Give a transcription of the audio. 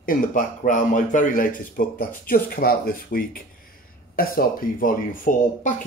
In the background, my very latest book that's just come out this week, SRP Volume 4, Back